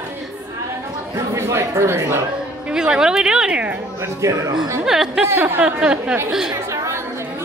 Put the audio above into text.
He's like, hurry up. He was like, what are we doing here? Let's get it on.